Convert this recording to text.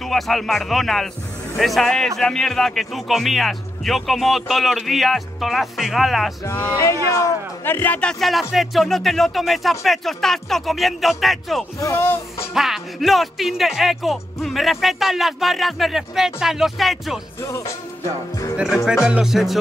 Tú vas al McDonald's, esa es la mierda que tú comías. Yo como todos los días todas las cigalas. Ellos, las ratas al acecho, no te lo tomes a pecho, estás todo comiendo techo. Ah, los team de Eco, me respetan las barras, me respetan los hechos. Te respetan los hechos.